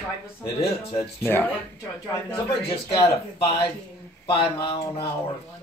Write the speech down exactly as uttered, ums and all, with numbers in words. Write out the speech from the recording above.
It is, that's true. Yeah. Somebody just got a five, five mile an hour.